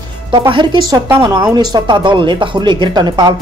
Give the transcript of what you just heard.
तपाईहरुकै सत्तामा नआउने सत्ता दल नेताहरूले ग्रेटर नेपालको।